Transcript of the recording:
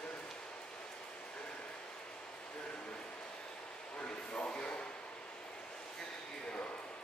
Good. What are you, Pinocchio? Good girl.